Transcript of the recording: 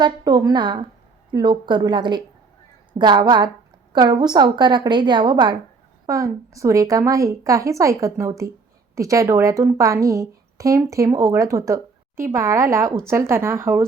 टोमणा लोक करू लागले. गावात कळवू सावकाराकडे द्यावं बाळ. पण सुरेखामाई काहीच ऐकत नव्हती. तिच्या डोळ्यातून पाणी थेंब थेंब ओघळत होतं. ती बाळाला उचलताना हळूच.